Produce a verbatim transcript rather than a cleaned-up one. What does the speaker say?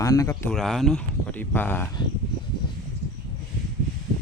านนะครับตุลาเนาะพอดีป่า